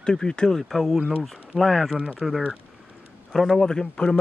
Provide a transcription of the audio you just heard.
Stupid utility poles and those lines running up through there. I don't know why they couldn't put them